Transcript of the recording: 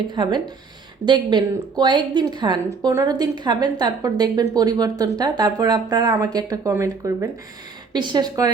খাবেন। দেখবেন কয়েকদিন খান, 15 দিন খাবেন, তারপর দেখবেন পরিবর্তনটা। তারপর আপনারা আমাকে একটা কমেন্ট করবেন। বিশ্বাস করেন।